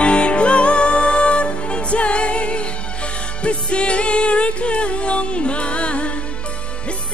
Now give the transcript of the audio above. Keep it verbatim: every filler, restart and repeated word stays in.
ล้นใจ พระสิริเคลื่อนลงมา